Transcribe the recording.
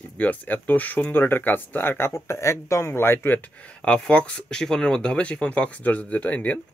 Viewers, এত সুন্দর এটার কাজটা। আর কাপড়টা একদম লাইট ওয়েট ফক্স শিফনের মধ্যে হবে, শিফন ফক্স জর্জেট যেটা ইন্ডিয়ান।